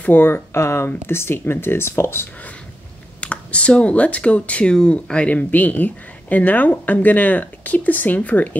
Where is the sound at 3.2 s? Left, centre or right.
Centre.